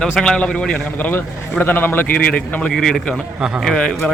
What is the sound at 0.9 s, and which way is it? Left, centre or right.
Speech, left.